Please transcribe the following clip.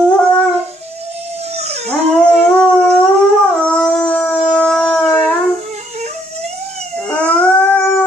(no speech)